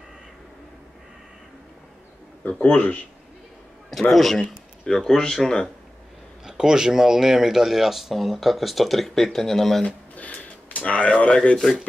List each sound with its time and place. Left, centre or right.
2.4 s a man's voice: left
4.1 s speech: centre
6.4 s speech: centre
9.8 s speech: left; by 11.7 s centre